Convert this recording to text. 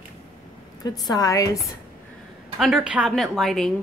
Good size. Under cabinet lighting.